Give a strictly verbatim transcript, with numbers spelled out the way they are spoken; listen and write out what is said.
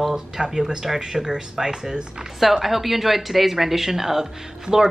Tapioca starch, sugar, spices. So I hope you enjoyed today's rendition of floor.